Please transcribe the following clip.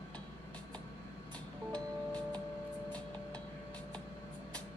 (no speech)